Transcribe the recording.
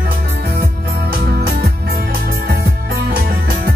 (no speech)